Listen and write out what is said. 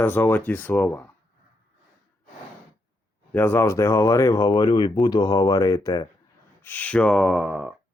Золоті слова. Я завжди говорив, говорю і буду говорити, що